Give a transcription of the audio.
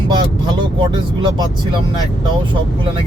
বা ভালো কটেজগুলো পাচ্ছিলাম না একটাও, সবগুলো নাকি।